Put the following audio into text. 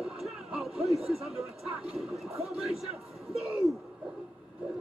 Our base is under attack! Formation! Move!